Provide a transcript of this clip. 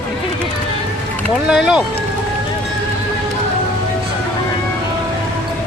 หมุนเลยลูก